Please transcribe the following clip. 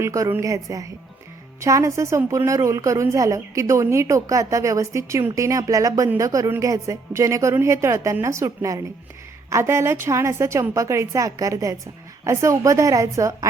करून घ्यायचे आहे. छान असं संपूर्ण रोल करून झालं की दोन्ही टोकं आता व्यवस्थित चिमटीने आपल्याला बंद करून घ्यायचं, जेणेकरून हे तळताना सुटणार नाही. आता याला छान असा चंपाकळीचा आकार द्यायचा, असं उभं धरायचं.